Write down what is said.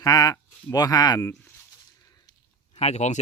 หาบ่หาอัน หาเจ้าของ